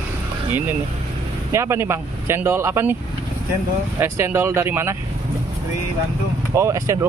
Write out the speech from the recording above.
Ini nih. Ini apa nih, Bang? Cendol apa nih? Cendol. Es cendol dari mana? Dari Bandung. Oh, es cendol.